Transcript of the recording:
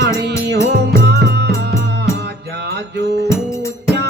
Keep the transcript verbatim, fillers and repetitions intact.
હો માં, જાજો.